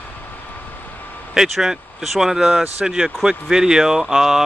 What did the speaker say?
Hey Trent, just wanted to send you a quick video.